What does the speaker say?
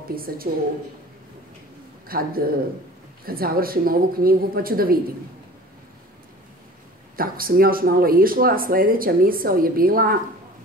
Pisaću kad završim ovu knjigu pa ću da vidim. Tako sam još malo išla, sledeća misao je bila